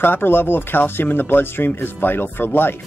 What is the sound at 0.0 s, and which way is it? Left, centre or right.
Speech, left.